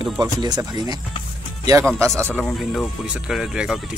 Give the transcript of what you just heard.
এইটো বল খেলি আছে ভাগিনে। ইয়াৰ কেম্পাছ আচলতে মোৰ ভিনদেউ পুলিচত কৰে, ডেৰগাঁও।